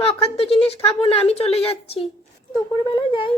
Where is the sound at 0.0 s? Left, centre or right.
Left.